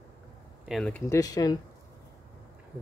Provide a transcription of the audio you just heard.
And the condition.